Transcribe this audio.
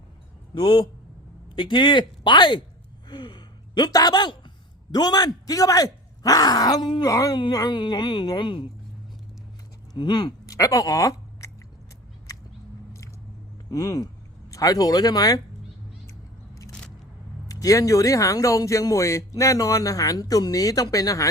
ดู อีกที ไป ลืมตาบ้าง ดูมัน กินเข้าไป ฮ่า เอฟอ๋อ ทายถูกแล้วใช่ไหม เจียนอยู่ที่หางดงเชียงใหม่แน่นอนอาหารจุ่มนี้ต้องเป็นอาหาร